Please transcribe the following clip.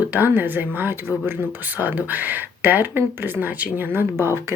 Та не займають виборну посаду. Термін призначення надбавки.